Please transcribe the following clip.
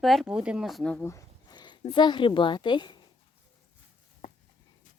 Тепер будемо знову загрібати.